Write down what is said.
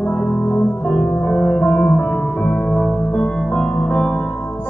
(no speech)